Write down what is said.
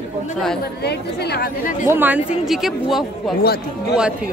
वो मानसिंह जी के बुआ थी।